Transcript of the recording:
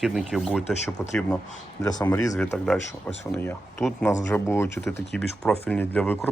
Розхідників будуть те, що потрібно для саморізів і так далі. Ось вони є. Тут у нас вже будуть іти такі більш профільні для викруток.